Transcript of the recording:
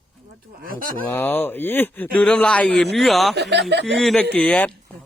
มาเมาอีดูน้ำลายอื่นนี่เหรออือน่าเกลียด